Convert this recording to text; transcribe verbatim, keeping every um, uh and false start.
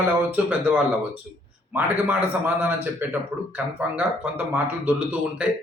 అవ్వచ్చు, పెద్దవాళ్ళు అవ్వచ్చు, మాటకి మాట సమాధానం చెప్పేటప్పుడు కన్ఫామ్గా కొంత మాటలు దొర్లుతూ ఉంటాయి.